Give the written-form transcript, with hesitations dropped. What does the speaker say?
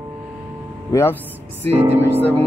We have C diminished 7.